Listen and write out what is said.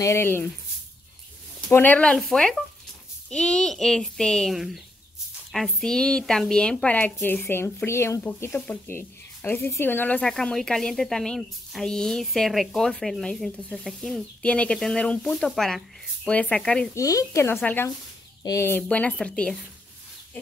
Ponerlo al fuego y así también para que se enfríe un poquito, porque a veces si uno lo saca muy caliente también ahí se recoce el maíz. Entonces aquí tiene que tener un punto para poder sacar y que nos salgan buenas tortillas.